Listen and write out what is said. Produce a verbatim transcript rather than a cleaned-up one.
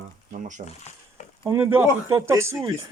На машину. А вони, да, тут та- таксують.